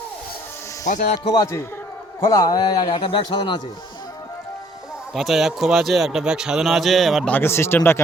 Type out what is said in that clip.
পাঁচা এক খোপ আছে খোলা, একটা ব্যাগ সাজানো আছে। পাতায় এক খোপ আছে, একটা ব্যাগ সাজানো আছে। এবার ডাকের সিস্টেমটা।